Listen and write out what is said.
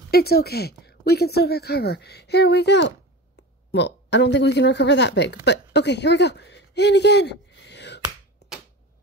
It's okay. We can still recover. Here we go. Well, I don't think we can recover that big, but okay, here we go. And again.